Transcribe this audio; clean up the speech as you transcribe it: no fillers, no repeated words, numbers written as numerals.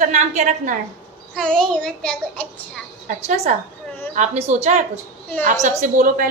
का नाम क्या रखना है? हमें बच्चा को अच्छा। अच्छा सा? हाँ। आपने सोचा है कुछ? नहीं। आप सबसे बोलो पहले।